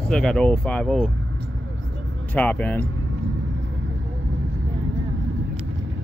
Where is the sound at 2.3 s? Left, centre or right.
Centre.